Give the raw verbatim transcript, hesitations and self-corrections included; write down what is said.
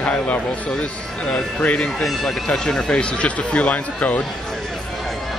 High level, so this uh, creating things like a touch interface is just a few lines of code.